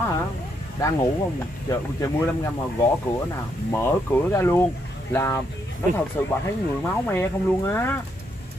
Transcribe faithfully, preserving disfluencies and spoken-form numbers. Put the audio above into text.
Hả? Đang ngủ không? Trời, trời mưa lâm ngâm mà gõ cửa nè, mở cửa ra luôn là nó thật sự bà thấy người máu me không luôn á.